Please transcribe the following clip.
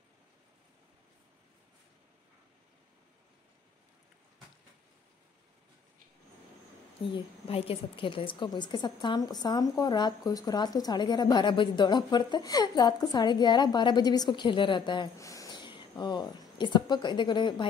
ये भाई के साथ खेल रहा है, इसको इसके साथ शाम को रात को, इसको रात को 11:30-12 बजे दौड़ा पड़ता है, रात को 11:30-12 बजे भी इसको खेलना रहता है। और ये सबको देखो भाई।